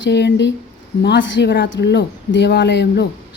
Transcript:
చేయండి. మాస శివరాత్రుల్లో దేవాలయంలో.